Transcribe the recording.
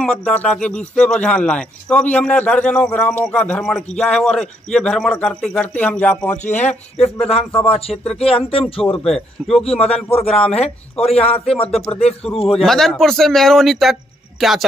मतदाता के बीच से रुझान लाएं। तो अभी हमने दर्जनों ग्रामों का भ्रमण किया है और ये भ्रमण करते करते हम जा पहुंचे हैं इस विधानसभा क्षेत्र के अंतिम छोर पे, जो कि मदनपुर ग्राम है और यहाँ से मध्य प्रदेश शुरू हो जाएगा। मदनपुर से मेहरौनी तक क्या चल?